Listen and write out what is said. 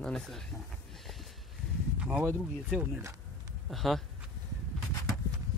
Ne. A ovaj drugi je ceo meda. Aha.